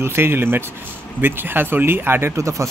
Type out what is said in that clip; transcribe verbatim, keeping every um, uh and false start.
Usage limits, which has only added to the